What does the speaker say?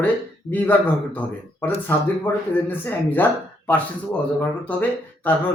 Be verb ব্যবহার করতে হবে, অর্থাৎ সাবজেক্ট পরে প্রেজেন্ট টেন্সে am, is, are, past tense was ব্যবহার করতে হবে। তারপর।